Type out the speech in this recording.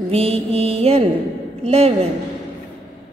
V E N 11.